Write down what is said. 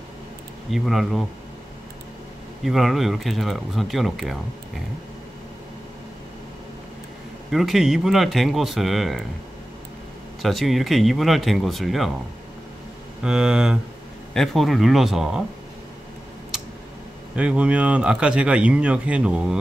2분할로 이렇게 제가 우선 띄워 놓을게요. 예. 이렇게 2분할 된 것을, 자, 지금 이렇게 2분할 된 것을요, F5를 눌러서 여기 보면 아까 제가 입력해 놓은